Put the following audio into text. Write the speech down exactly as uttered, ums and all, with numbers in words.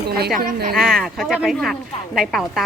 เขาจะอ่าเขาจะไปหักในเป๋าตัง